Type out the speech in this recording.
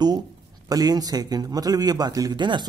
To plane second, मतलब ये बात लिख देना।